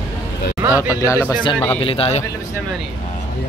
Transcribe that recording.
Dapat paglalabas dyan, makabili tayo.